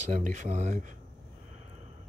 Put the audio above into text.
75.